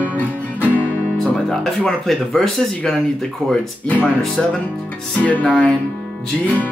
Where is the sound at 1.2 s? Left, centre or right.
Centre.